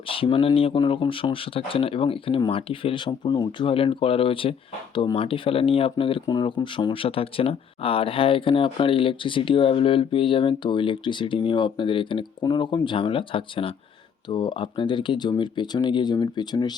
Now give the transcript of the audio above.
সীমানা নিয়ে কোনো রকম সমস্যা থাকছে না এবং এখানে মাটি ফেলে সম্পূর্ণ উঁচু হাইল্যান্ড করা রয়েছে, তো মাটি ফেলা নিয়ে আপনাদের কোনো রকম সমস্যা থাকছে না। আর হ্যাঁ, এখানে আপনার ইলেকট্রিসিটিও অ্যাভেলেবেল পেয়ে যাবেন, তো ইলেকট্রিসিটি নিয়েও আপনাদের এখানে কোনো রকম ঝামেলা থাকছে না। তো আপনাদেরকে জমির পেছনে গিয়ে জমির পেছনের